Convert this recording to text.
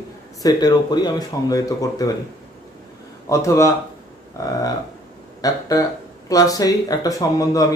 সেটের ওপরই আমি সংজ্ঞায়িত করতে পারি, অথবা একটা ক্লাসেই একটা সম্বন্ধ আমি।